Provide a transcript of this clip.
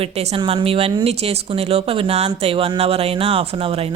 పెట్టేసాను. మనం ఇవన్నీ చేసుకునే లోపు అవి నానతాయి, 1 అవర్ అయినా half an hour అయినా.